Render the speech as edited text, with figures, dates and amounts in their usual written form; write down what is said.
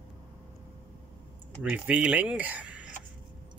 Revealing.